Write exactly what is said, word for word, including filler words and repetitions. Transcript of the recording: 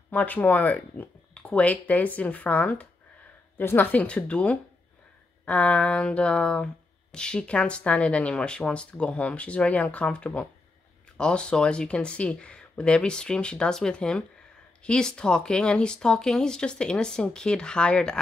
Much more Kuwait days in front. There's nothing to do. And uh, she can't stand it anymore. She wants to go home. She's already uncomfortable. Also, as you can see, with every stream she does with him, he's talking and he's talking. He's just an innocent kid hired.